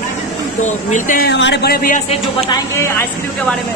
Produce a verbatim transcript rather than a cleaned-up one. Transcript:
तो मिलते हैं हमारे बड़े भैया से जो बताएंगे आइसक्रीम के बारे में।